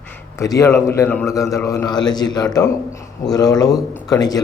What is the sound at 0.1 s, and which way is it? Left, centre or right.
A man's voice, centre.